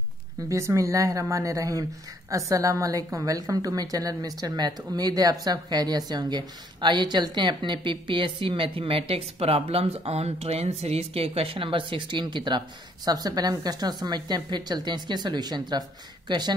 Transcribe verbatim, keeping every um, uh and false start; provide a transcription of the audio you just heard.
बिस्मिल्लाहिर्रहमानिर्रहीम। अस्सलाम वालेकुम, welcome to my channel Mister Math। उम्मीद है आप सब खैरियत से होंगे। आइए चलते हैं अपने P P S C mathematics problems on train series के question number sixteen की तरफ। सबसे पहले हम क्वेश्चन समझते हैं, फिर चलते हैं इसके सोल्यूशन तरफ। क्वेश्चन।